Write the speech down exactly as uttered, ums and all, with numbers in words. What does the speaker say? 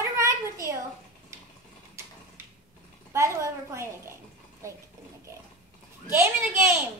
I want to ride with you. By the way, we're playing a game. Like, in the game. Game in a game.